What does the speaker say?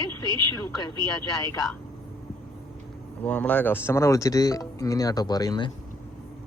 से शुरू कर दिया जाएगा। അപ്പോൾ നമ്മളെ കസ്റ്റമറെ വിളിച്ചിട്ട് ഇങ്ങനെയാട്ടോ പറയുന്നത്.